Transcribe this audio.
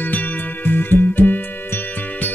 (no speech)